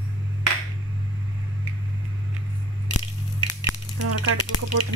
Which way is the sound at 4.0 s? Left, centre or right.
Right.